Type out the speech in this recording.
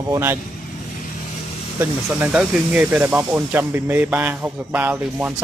ប្អូនអាចទិញម៉ាស៊ីនហ្នឹងទៅគឺងាយពេលដែលបងប្អូនចាំពីមេបា60ក្បាលឬមាន់។